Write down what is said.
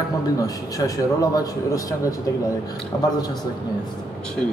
Mobilności. Trzeba się rolować, rozciągać i tak dalej. A bardzo często tak nie jest. Czyli